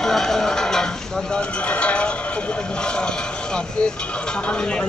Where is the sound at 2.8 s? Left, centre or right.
Centre.